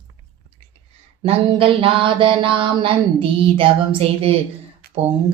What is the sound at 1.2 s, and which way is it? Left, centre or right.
Mantra, right.